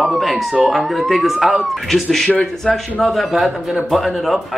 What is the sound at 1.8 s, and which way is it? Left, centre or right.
Speech, centre.